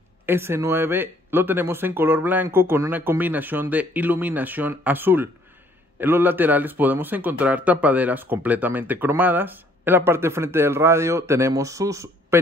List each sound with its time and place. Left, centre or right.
0.3 s speech: centre